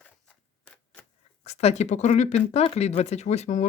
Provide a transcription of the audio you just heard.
Кстати, по королю Пентаклі 28-му.